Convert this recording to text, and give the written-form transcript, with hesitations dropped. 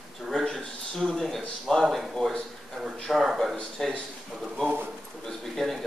to Richard's soothing and smiling voice and were charmed by this taste of the movement that was beginning to